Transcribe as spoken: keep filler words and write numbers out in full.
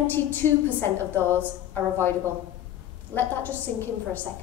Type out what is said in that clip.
Ninety-two percent of those are avoidable. Let that just sink in for a second.